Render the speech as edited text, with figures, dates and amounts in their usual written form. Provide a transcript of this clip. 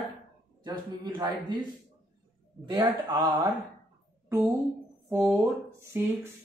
Just we will write this, that are 2, 4, 6,